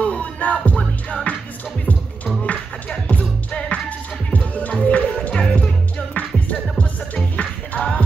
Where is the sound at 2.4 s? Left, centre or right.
Left.